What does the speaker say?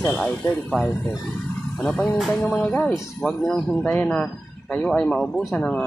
Ay 3530. Ano pa hinihintay nyo mga guys? Huwag niyo nang hintayin na kayo ay maubusan ng